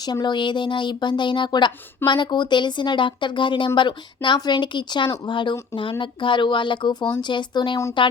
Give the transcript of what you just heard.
విషయంలో ఏదైనా ఇబ్బంది అయినా కూడా మనకు తెలిసిన డాక్టర్ గారి నెంబరు నా ఫ్రెండ్కి ఇచ్చాను. వాడు నాన్నగారు వాళ్లకు ఫోన్ చేస్తూనే ఉంటాడు.